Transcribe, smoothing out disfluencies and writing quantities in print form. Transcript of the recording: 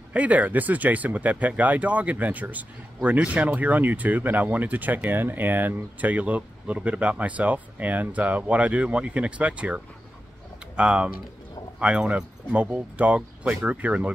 Hey there, this is Jason with That Pet Guy Dog Adventures. We're a new channel here on YouTube, and I wanted to check in and tell you a little bit about myself and what I do and what you can expect here. I own a mobile dog playgroup here in